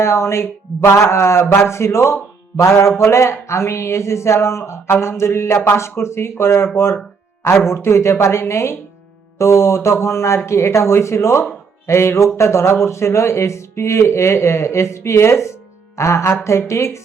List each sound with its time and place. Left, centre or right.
0.0 s speech: left
7.7 s speech: left